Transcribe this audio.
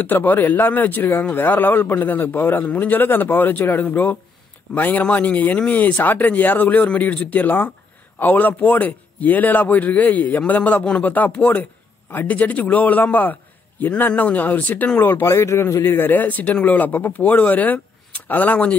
சுற்றுற பவர் எல்லாமே வச்சுருக்காங்க. வேறு லெவல் பண்ணுது அந்த பவர். அந்த முடிஞ்ச அளவுக்கு அந்த பவர் வச்சு விளையாடுங்க ப்ரோ. பயங்கரமாக நீங்கள் enemy short range ஏறதுக்குள்ளேயே ஒரு மெடிக்கெட் சுற்றிடலாம். அவ்வளோதான் போடு. 7 7 போயிட்டுருக்கு. 80 80 போகணும் பார்த்தா போடு. அடிச்சு அடிச்சு குளோவில் தான்ப்பா. என்ன கொஞ்சம் அவர் சிட்டன் குளோவல் பழகிட்டு இருக்குன்னு சொல்லியிருக்காரு. சிட்டன் குளோவல் அப்பப்போ போடுவார். அதெல்லாம் கொஞ்சம்.